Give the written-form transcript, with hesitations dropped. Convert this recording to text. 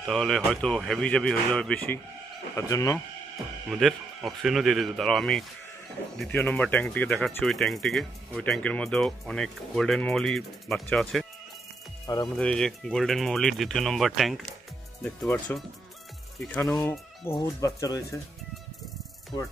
তাহলে হয়তো হেভি জাবি হয়ে যাবে বেশি, তার জন্য আমাদের অক্সিজেনও দিয়ে দিতে। তারাও আমি দ্বিতীয় নম্বর ট্যাঙ্কটিকে দেখাচ্ছি, ওই ট্যাঙ্কটিকে, ওই ট্যাঙ্কের মধ্যেও অনেক গোল্ডেন মৌলির বাচ্চা আছে। আর আমাদের এই যে গোল্ডেন মৌলির দ্বিতীয় নম্বর ট্যাঙ্ক দেখতে পাচ্ছ, এখানেও বহুত বাচ্চা রয়েছে। পুরো।